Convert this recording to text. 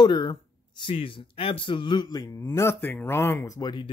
Yoder sees absolutely nothing wrong with what he did.